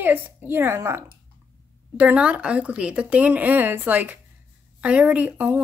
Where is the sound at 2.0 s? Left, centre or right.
Centre.